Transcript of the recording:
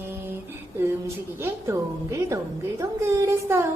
음식이게 동글동글동글했어요.